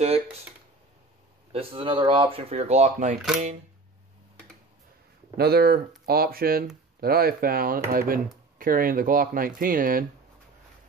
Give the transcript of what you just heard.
This is another option for your Glock 19. Another option that I found, and I've been carrying the Glock 19 in,